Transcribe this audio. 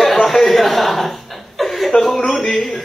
ใคร เธอคงรู้ดี